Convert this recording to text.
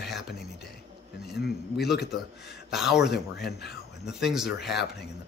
Happen any day. And we look at the hour that we're in now and the things that are happening and the